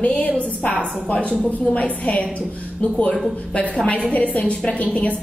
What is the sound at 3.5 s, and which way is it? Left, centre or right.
A woman's voice, left.